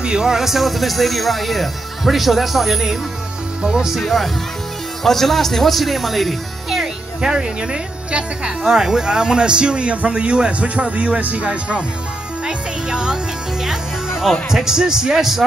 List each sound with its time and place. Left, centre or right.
0.0 s speech: centre
4.0 s speech: centre
7.2 s speech: centre
12.4 s music: centre
14.5 s speech: centre